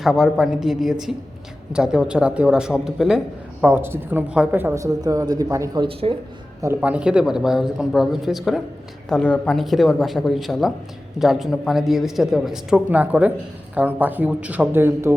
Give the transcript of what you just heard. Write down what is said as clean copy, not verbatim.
খাবার পানি দিয়ে দিয়েছি, যাতে হচ্ছে রাতে ওরা শব্দ পেলে বা হচ্ছে যদি কোনো ভয় পায়, সাথে সাথে যদি পানি খাওয়ার ইচ্ছে থাকে তাহলে পানি খেতে পারে, বা যদি কোনো প্রবলেম ফেস করে তাহলে ওরা পানি খেতে পারবে আশা করি ইনশাল্লাহ। যার জন্য পানি দিয়ে দিচ্ছি যাতে ওরা স্ট্রোক না করে, কারণ পাখি উচ্চ শব্দে কিন্তু।